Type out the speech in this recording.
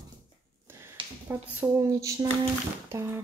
Подсолнечная. Так.